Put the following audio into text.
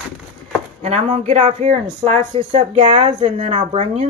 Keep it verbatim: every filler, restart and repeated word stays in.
And I'm gonna get off here and slice this up, guys, and then I'll bring you.